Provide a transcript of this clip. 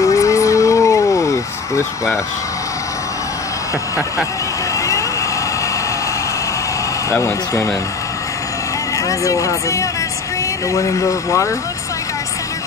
Ooh, splish splash. That went swimming. I think what happened. It went in the water? Looks like our center.